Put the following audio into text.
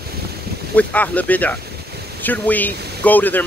With Ahl Bid'ah, should we go to their